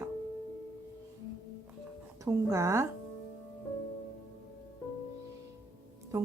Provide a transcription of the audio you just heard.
통과.